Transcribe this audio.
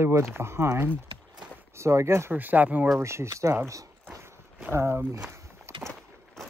Hollywood's behind, so I guess we're stopping wherever she stops.